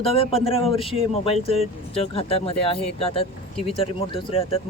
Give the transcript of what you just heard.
14व्या 15व्या वर्षी मोबाईलचं जग हातामध्ये आहे, एका हातात टीव्हीचा रिमोट, दुसऱ्या हातात.